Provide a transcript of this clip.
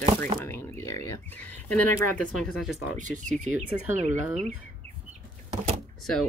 Decorate my vanity area. And then I grabbed this one because I just thought it was just too cute. It says, hello, love. So